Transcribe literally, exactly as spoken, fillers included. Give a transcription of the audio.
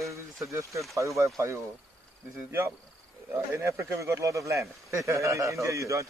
Suggested five by five. This is Yeah. Uh, in Africa, we've got a lot of land. Maybe in India, you don't.